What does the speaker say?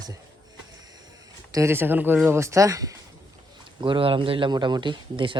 তো এই এখন গরুর অবস্থা। গরু আলহামদুলিল্লাহ মোটামুটি দেশাল।